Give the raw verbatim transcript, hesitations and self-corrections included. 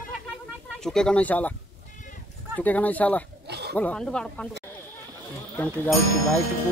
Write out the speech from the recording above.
चुकेगा नहीं साला, चुकेगा नहीं साला, बोलो। କେମିତି ଯାଉଛି ବାଇକ୍।